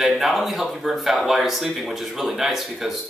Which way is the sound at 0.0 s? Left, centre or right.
Centre.